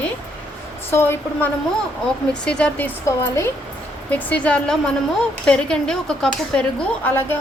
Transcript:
So ఇప్పుడు మనము ఒక మిక్సీ జార్ తీసుకోవాలి. మిక్సీ జార్లో మనము పెరుగండి, ఒక కప్పు పెరుగు, అలాగే.